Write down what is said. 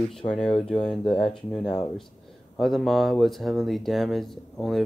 Tornado during the afternoon hours. Although the mall was heavily damaged, only